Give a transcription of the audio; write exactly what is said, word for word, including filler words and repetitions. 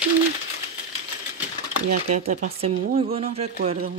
Y aquí te pasé muy buenos recuerdos.